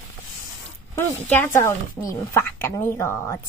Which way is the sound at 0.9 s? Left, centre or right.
Centre.